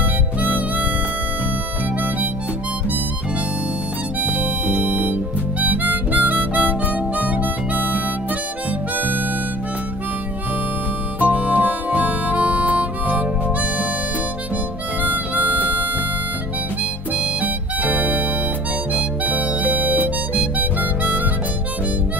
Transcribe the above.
(no speech)